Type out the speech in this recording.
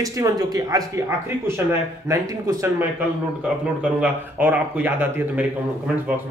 61 जो कि आज की आखिरी क्वेश्चन है, 19 क्वेश्चन मैं कल अपलोड करूंगा और आपको याद आती है तो मेरे कमेंट्स बॉक्स में।